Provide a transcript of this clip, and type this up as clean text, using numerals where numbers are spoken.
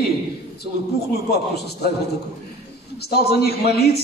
Целую пухлую папку составил такую. Стал за них молиться.